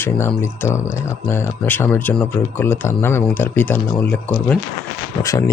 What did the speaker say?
নাম লিখতে হবে। আপনার আপনার স্বামীর জন্য প্রয়োগ করলে তার নাম এবং তার পিতার নাম উল্লেখ করবেন। নকশার।